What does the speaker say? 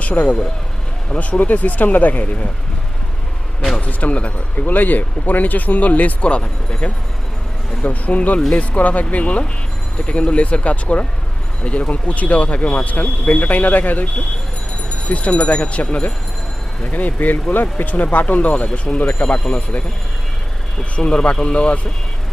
500 টাকা করে। আমরা শুরুতে সিস্টেমটা দেখাই দিই ভাইয়া। দেখো সিস্টেমটা দেখো, এগুলাই যে উপরে নিচে সুন্দর লেস করা থাকবে, দেখেন একদম সুন্দর লেস করা থাকবে এগুলো। এটা কিন্তু লেসের কাজ করা, আর এই যেরকম কুচি দেওয়া থাকবে মাঝখানে। বেল্টটাই না দেখায় তো একটু সিস্টেমটা দেখাচ্ছি আপনাদের। দেখেন এই বেল্টগুলো পেছনে বাটন দেওয়া থাকবে, সুন্দর একটা বাটন আছে, দেখেন খুব সুন্দর বাটন দেওয়া আছে।